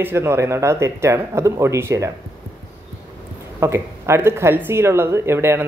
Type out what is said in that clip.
എന്ന് പറയുന്നുണ്ട്, അത് തെറ്റാണ്, അതും ഒഡീഷയിലാണ്. ഓക്കെ, അടുത്ത് ഖൽസിയിലുള്ളത് എവിടെയാണെന്ന്